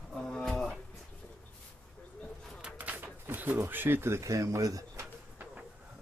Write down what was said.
This little sheet that it came with.